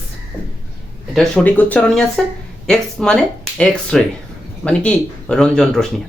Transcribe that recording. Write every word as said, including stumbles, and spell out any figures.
এটা সঠিক উচ্চারণই আছে। এক্স মানে এক্স রে, মানে কি? রঞ্জন রশ্মি।